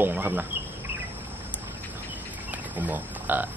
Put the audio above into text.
งนะครับนะ ผมบอก